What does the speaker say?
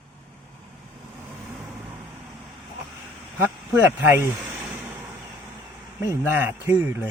พรรคเพื่อไทย ไม่น่าชื่อเลย